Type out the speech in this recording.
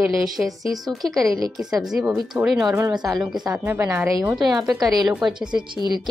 Delicious सी सूखी करेले की सब्ज़ी, वो भी थोड़े नॉर्मल मसालों के साथ मैं बना रही हूँ। तो यहाँ पे करेलों को अच्छे से छील के।